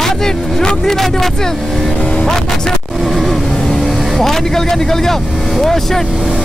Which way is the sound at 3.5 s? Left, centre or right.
Centre.